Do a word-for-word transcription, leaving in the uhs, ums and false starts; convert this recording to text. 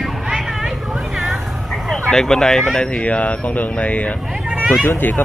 Đây bên đây bên đây thì con đường này cô chú anh chị các.